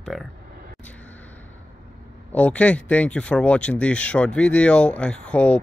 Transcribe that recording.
Pair. Okay, thank you for watching this short video. I hope